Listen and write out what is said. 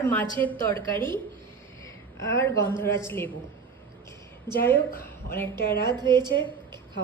মাছের তরকারি আর গন্ধরাজ লেবু। যাই হোক, অনেকটা রাত হয়েছে।